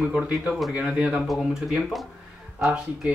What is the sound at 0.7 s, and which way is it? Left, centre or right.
Speech, right.